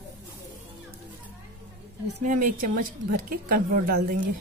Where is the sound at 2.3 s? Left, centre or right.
Right.